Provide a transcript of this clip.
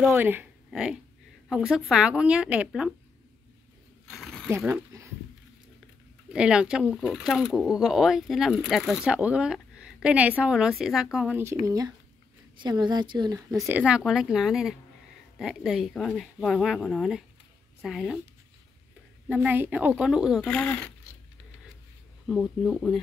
Đôi này, đấy. Hồng sắc pháo các bác nhá, đẹp lắm. Đẹp lắm. Đây là trong cụ gỗ ấy, thế là đặt vào chậu các bác ạ. Cây này sau rồi nó sẽ ra con anh chị mình nhá. Xem nó ra chưa nào, nó sẽ ra qua lách lá này này. Đấy, đầy các bác này, vòi hoa của nó này, dài lắm. Năm nay, ôi có nụ rồi các bác ơi. Một nụ này.